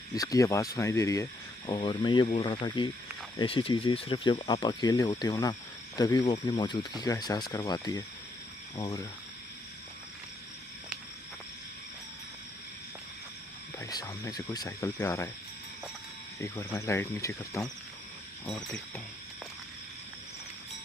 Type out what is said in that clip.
इसकी आवाज़ सुनाई दे रही है। और मैं ये बोल रहा था कि ऐसी चीज़ें सिर्फ जब आप अकेले होते हो ना तभी वो अपनी मौजूदगी का एहसास करवाती है। और भाई सामने से कोई साइकिल पे आ रहा है, एक बार मैं लाइट नीचे करता हूँ और देखता हूँ।